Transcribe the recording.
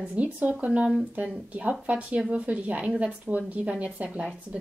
Sie nie zurückgenommen, denn die Hauptquartierwürfel, die hier eingesetzt wurden, die werden jetzt ja gleich zu